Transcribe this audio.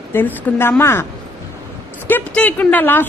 తెలుసుకుందామా? స్కిప్ చేయకుండా లాస్ట్.